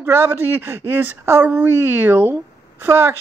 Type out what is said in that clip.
Gravity is a real fact.